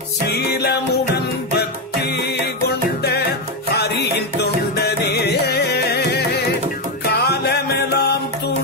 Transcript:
சீலமுடன் பக்தி கொண்ட ஹரியின் தொண்டனே காலமெல்லாம்.